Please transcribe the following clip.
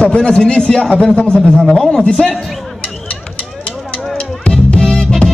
Apenas inicia, apenas estamos empezando. Vámonos, dice.